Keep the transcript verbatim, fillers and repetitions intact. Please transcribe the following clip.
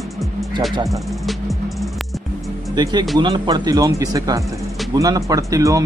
चर्चा करते हैं। देखिए, गुणन प्रतिलोम किसे कहते हैं? गुणन प्रतिलोम।